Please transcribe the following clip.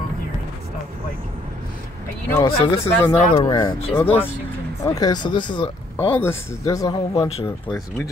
Here and stuff like. You know, oh, so this is another ranch. Oh, this. Okay, so this is all this. There's a whole bunch of places. We